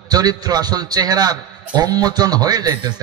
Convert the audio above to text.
চরিত্র, আসল চেহারার উন্মোচন হয়ে যাইতেছে।